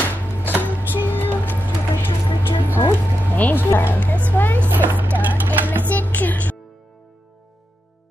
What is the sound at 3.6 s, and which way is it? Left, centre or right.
Music, left.